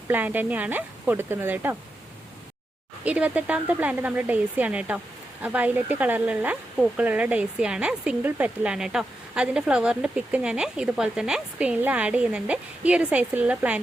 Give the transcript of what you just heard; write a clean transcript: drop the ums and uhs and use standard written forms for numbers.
Plant തന്നെയാണ് കൊടുക്കുന്നത് കേട്ടോ. 28-ാമത്തെ പ്ലാന്റ് നമ്മുടെ ഡേസിയാണ് കേട്ടോ. വയലറ്റ് കളറിലുള്ള പൂക്കളുള്ള ഡേസിയാണ്. സിംഗിൾ പെറ്റലാണ് കേട്ടോ. അതിന്റെ ഫ്ലവറിന്റെ പിക്ക് ഞാൻ ഇതുപോലെ തന്നെ സ്ക്രീനിൽ ആഡ് ചെയ്യുന്നുണ്ട്. ഈ ഒരു സൈസിലുള്ള പ്ലാന്റ്.